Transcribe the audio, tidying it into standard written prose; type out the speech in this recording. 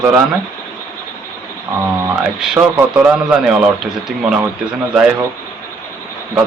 রানে, 100 কত রান জানি অল আউট হয়েছে, ঠিক মনে হইতেছে না। যাই হোক।